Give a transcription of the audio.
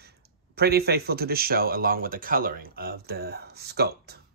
Pretty faithful to the show along with the coloring of the sculpt.